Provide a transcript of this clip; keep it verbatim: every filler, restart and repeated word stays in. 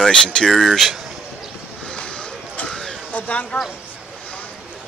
Nice interiors. Oh, Don Girl.